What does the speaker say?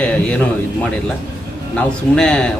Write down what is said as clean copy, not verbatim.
ಏನೂ ಇದು ಮಾಡಿಲ್ಲ. ನಾವು ಸುಮ್ಮನೆ.